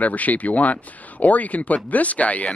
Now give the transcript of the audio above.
Whatever shape you want. Or you can put this guy in.